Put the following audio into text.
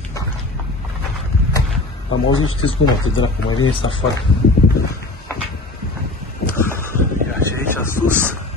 Am auzit niște zgomote, dracu, mai bine să afară. Ia și aici sus.